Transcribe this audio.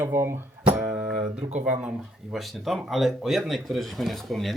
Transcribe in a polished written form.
Drukowaną i właśnie tą, ale o jednej, której żeśmy nie wspomnieli.